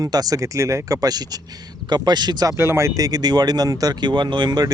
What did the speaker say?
तासं घेतलेले आहे कपाशीची. कपाशीचं आपल्याला माहिती आहे की दिवाळीनंतर किंवा नोव्हेंबर.